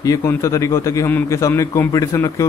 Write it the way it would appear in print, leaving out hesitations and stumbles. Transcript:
ये कौन सा तरीका होता है कि हम उनके सामने कंपटीशन रखें।